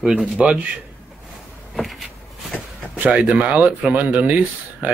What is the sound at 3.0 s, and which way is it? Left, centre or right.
Speech, centre.